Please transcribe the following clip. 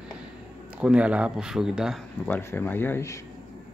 Kounye a la pou Florida, nou pral fè maryaj.